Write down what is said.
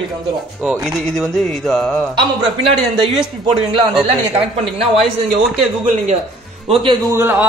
வந்துரும். ஓ, இது வந்து இதா? ஆமா ப்ரோ, பின்னாடி அந்த USB போடுவீங்களா, அந்த இதெல்லாம் நீங்க கனெக்ட் பண்ணீங்கன்னா வாய்ஸ் இங்க ஓகே கூகுள், நீங்க ஓகே கூகுள்.